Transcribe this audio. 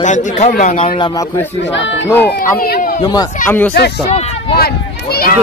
Kanti khamba ngami lama question wakho. No, I'm your sister.